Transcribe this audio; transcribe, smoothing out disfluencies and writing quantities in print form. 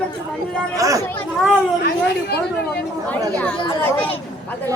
நாள் ஒரு ஏழு பொழுது.